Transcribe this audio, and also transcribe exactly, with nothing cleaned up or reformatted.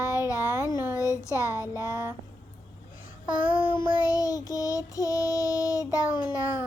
হারানোর জ্বালা। আমায় গেথে দাও না।